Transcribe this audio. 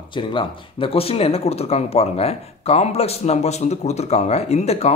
சரிங்களா? இந்த கொஸ்டினில் என்ன கொடுத்துருக்காங்க பாருங்கள். காம்ப்ளெக்ஸ் நம்பர்ஸ் வந்து கொடுத்துருக்காங்க. இந்த